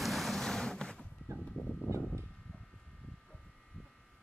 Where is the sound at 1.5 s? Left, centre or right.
Centre.